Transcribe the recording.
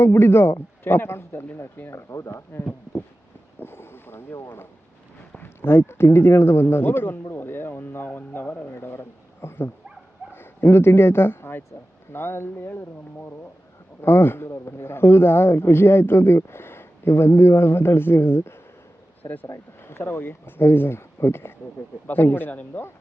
ಹೋಗ್ಬಿಟ್ಟಿದ್ದು. China ಕಾಣಿಸುತ್ತೆ ಅಲ್ಲಿಂದ ಕ್ಲೀನಾಗಿ. ಹೌದಾ? ಹ್ಞೂ. ಸೂಪರ್, ಹಂಗೆ ಹೋಗೋಣ. ಆಯ್ತು, ತಿಂಡಿ ತಿನ್ನೋಣ ಅಂತ ಬಂದ ಅದಕ್ಕೆ. ಹೋಗ್ಬಿಟ್ಟು ಬಂದ್ಬಿಡ್ಬೋದು 1 ಅವರ್ 2 ಅವರಲ್ಲಿ. ಹೌದಾ? ನಿಮ್ಮದು ತಿಂಡಿ ಆಯಿತಾ? ಆಯ್ತು ಸರ್. ನಾನು ಅಲ್ಲಿ ಹೇಳಿದ್ರು ನಮ್ಮವರು ಬೆಂಗಳೂರವ್ರು ಬಂದಿದ್ದಾರೆ. ಹೌದಾ, ಖುಷಿ ಆಯಿತು ನೀವು ನೀವು ಬಂದು ಇವಾಗ ಮಾತಾಡಿಸಿರೋದು. ಸರಿ ಸರ್, ಆಯಿತು, ಹುಷಾರಾಗಿ ಹೋಗಿ. ಸರಿ ಸರ್, ಓಕೆ. ಬಸವನಗುಡಿನಾ ನಿಮ್ಮದು?